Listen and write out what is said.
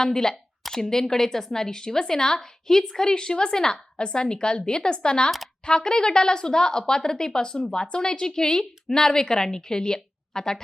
दिलाय. शिंदेकडेच असणारी शिवसेना हीच खरी शिवसेना असा निकाल देत असताना ठाकरे गटाला सुद्धा अपात्रतेपासून वाचवण्याची खेळी नार्वेकरांनी खेळली आहे. आता.